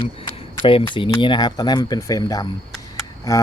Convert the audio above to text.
เฟรมสีนี้นะครับ ตอนแรกมันเป็นเฟรมดำ